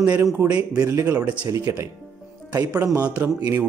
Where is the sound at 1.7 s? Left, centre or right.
Right.